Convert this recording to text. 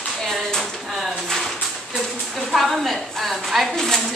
And the problem that I presented.